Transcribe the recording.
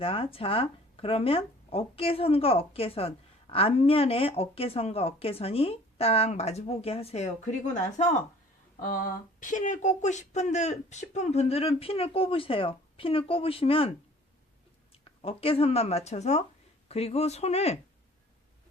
자, 그러면 어깨선과 어깨선, 앞면에 어깨선과 어깨선이 딱 마주보게 하세요. 그리고 나서 핀을 꽂고 싶은 분들은 핀을 꼽으세요. 핀을 꼽으시면 어깨선만 맞춰서, 그리고 손을